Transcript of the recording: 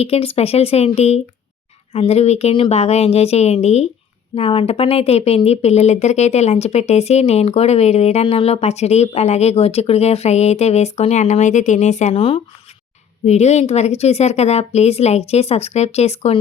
Weekend specials ఏంటి? అందరూ వీకెండ్ని బాగా ఎంజాయ్ చేయండి. నా వంట పని అయితే అయిపోయింది. పిల్లలిద్దరికైతే లంచ్ పెట్టేసి నేను కూడా వేడి వేడి అన్నంలో పచ్చడి అలాగే గోరుచిక్కుడుకాయ ఫ్రై అయితే వేసుకొని అన్నం అయితే తినేసాను. వీడియో ఇంతవరకు చూశారు కదా, ప్లీజ్ లైక్ చేసి సబ్స్క్రైబ్ చేసుకోండి.